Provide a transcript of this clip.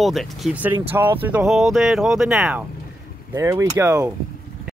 Hold it. Keep sitting tall through the hold it. Hold it now. There we go.